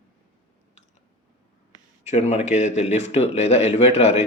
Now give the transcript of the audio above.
చూడండి, మనకి ఏదైతే లిఫ్ట్ లేదా ఎలివేటర్ అరేంజ్.